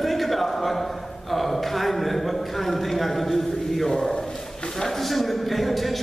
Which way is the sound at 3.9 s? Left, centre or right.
Centre.